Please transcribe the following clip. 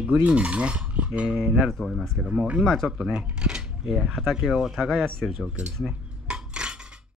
グリーンにね、なると思いますけども、今ちょっとね、畑を耕している状況ですね。